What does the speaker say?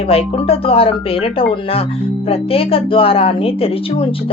వైకుంఠ ద్వారం పేరిట ఉన్న ప్రత్యేక ద్వారాన్ని తెరిచి ఉంచుతారు.